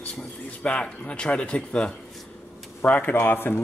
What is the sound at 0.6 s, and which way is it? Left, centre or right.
Speech, centre.